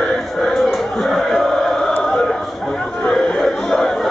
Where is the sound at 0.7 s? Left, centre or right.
Centre.